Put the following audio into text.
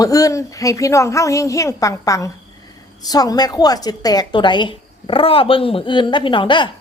มื้ออื่นให้พี่น้องเฮาเฮงๆปังๆ ช่องแม่ครัวสิแตกตัวใด รอเบิ่งมื้ออื่นนะพี่น้องเด้อ